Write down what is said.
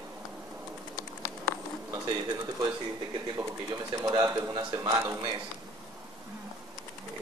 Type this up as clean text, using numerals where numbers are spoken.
Entonces dice, no te puedo decir de qué tiempo, porque yo me sé Morato en una semana, un mes.